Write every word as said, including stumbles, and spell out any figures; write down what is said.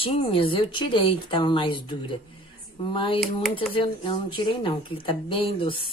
Eu tirei, que tava mais dura. Mas muitas eu, eu não tirei não, que ele tá bem doce.